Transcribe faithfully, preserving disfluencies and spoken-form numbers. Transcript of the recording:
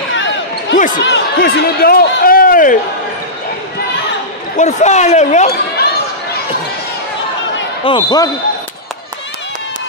Push it. Push it, little dog. Hey. What a foul that, ref. Um, Bucky.